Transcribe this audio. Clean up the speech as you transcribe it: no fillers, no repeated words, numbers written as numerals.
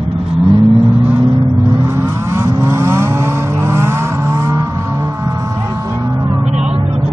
(no speech)